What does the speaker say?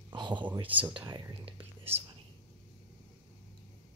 Oh, it's so tiring to be this funny.